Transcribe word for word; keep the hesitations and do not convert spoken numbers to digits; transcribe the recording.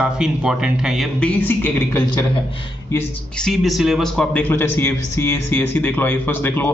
काफ़ी इंपॉर्टेंट है। ये बेसिक एग्रीकल्चर है। ये किसी भी सिलेबस को आप देख लो, चाहे C F C C S C देख लो, I F S देख लो।